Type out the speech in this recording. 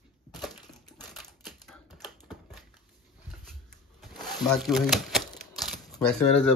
बाकी भाई वैसे मेरा।